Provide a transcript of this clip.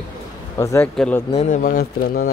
O sea que los nenes van a estrenar.